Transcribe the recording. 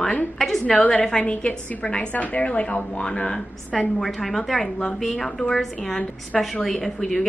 I just know that if I make it super nice out there, like I'll wanna spend more time out there. I love being outdoors, and especially if we do